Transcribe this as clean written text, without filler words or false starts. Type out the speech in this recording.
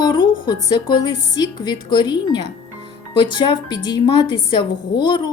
Руху – це коли сік від коріння почав підійматися вгору.